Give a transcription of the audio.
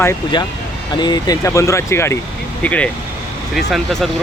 आहे पूजा आणि त्यांच्या बंधुराजची गाडी तिकडे श्री संत सद्गुरू.